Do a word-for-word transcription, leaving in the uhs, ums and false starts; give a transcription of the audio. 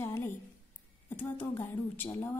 ચાલે અથવા તો ગાડું ચલાવવા.